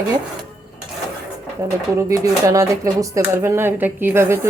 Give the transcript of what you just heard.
তাহলে পুরো ভিডিওটা না দেখলে বুঝতে পারবেন না এটা কীভাবে।